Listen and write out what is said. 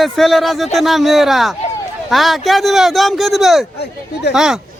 ছেলেরা যেতে না মেয়েরা? হ্যাঁ, কে দিবে দম, কে দিবে? হ্যাঁ।